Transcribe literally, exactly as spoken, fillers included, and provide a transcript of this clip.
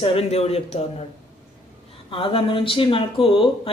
అని దేవుడు చెప్తా ఉన్నాడు. ఆదాము నుంచి మనకు.